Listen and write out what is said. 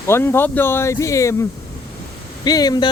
ค้นพบโดยพี่อิม พี่อิมเดิน